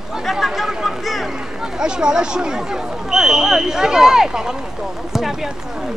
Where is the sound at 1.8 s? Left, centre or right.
Centre.